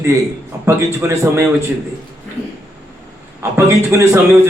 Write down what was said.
అప్పగించుకునే సమయం వచ్చింది. అప్పగించుకునే సమయం.